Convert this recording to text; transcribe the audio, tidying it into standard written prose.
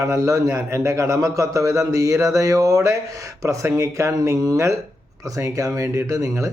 ആണല്ലോ ഞാൻ. എന്റെ കടമക്കൊത്ത വിധം ധീരതയോടെ പ്രസംഗിക്കാൻ വേണ്ടിയിട്ട് നിങ്ങൾ.